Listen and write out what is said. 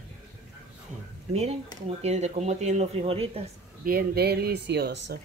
Miren cómo tienen los frijolitos. Bien deliciosos.